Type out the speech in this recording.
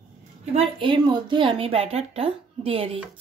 এবার এর মধ্যে আমি ব্যাটারটা দিয়ে দিচ্ছি।